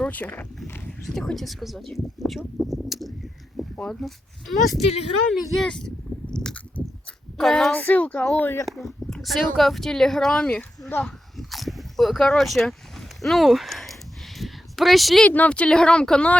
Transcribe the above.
Короче, що ти хотів сказати? Нічого? Ладно. У нас в Телеграме есть Канал. Ссылка, ой, як ну. Ссылка в Телеграмі. Да. Короче, ну, пришліть нам в телеграм-каналі.